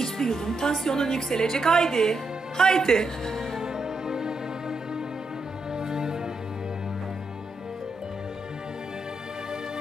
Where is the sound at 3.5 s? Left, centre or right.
Right.